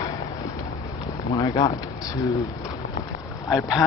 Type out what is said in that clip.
When I got to, I passed.